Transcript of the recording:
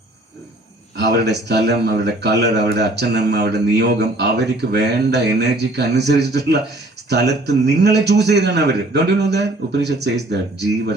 അവരുടെ സ്ഥലം, അവരുടെ കളർ, അവരുടെ അച്ഛനമ്മ, അവരുടെ നിയോഗം, അവർക്ക് വേണ്ട എനർജിക്ക് അനുസരിച്ചിട്ടുള്ള സ്ഥലത്ത് നിങ്ങളെ ചൂസ് ചെയ്താണ് അവർ. Don't you know that? Upanishad says that. ജീവ.